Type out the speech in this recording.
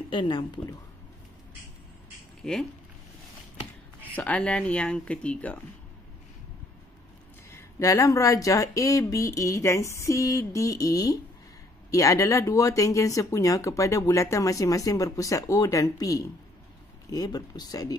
60. Okey. Soalan yang ketiga. Dalam rajah ABE dan CDE, ia adalah dua tangent sepunya kepada bulatan masing-masing berpusat O dan P. Okey, berpusat di